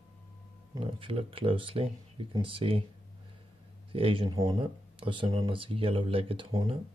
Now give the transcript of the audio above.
Now if you look closely, you can see the Asian hornet, also known as the yellow-legged hornet.